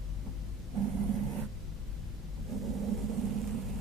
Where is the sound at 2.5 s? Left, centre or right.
Right.